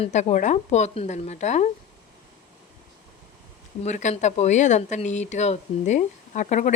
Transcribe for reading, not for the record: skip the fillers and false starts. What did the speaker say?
అంతా కూడా పోతుందన్నమాట. మురికంతా పోయి అదంతా నీట్గా అవుతుంది. అక్కడ కూడా.